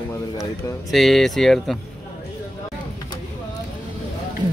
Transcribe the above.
Más delgadita. Sí, es cierto.